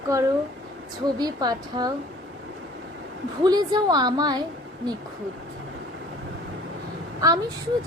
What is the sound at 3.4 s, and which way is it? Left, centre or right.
Speech, centre.